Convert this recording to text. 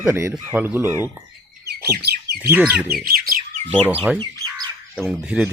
বাগানের ফলগুলো খুব ধীরে ধীরে বড় হয় এবং ধীরে।